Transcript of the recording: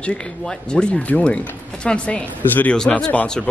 What are you doing? That's what I'm saying. This video is not sponsored, but